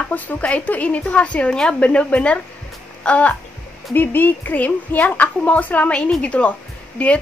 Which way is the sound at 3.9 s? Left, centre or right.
Left.